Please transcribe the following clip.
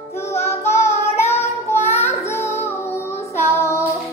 Thừa cô đơn quá dư sầu.